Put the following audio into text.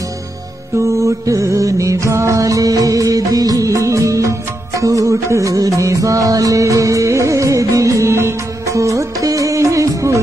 टूटने वाले दिल, टूटने वाले दिल होते हैं।